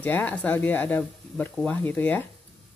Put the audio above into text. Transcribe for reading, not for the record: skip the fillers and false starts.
Asal dia ada berkuah gitu ya.